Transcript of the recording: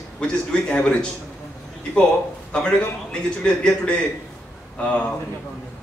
Which is doing average. இப்போ தமிழகம் நீங்க சொல்லி இந்தியா டுடே.